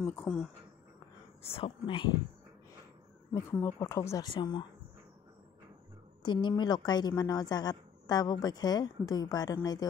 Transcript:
Mikhumu soknai, mikhumu kothok jar se omo. Tini milok kairimani o jaga tabuk bai khe dui bar wngnai de.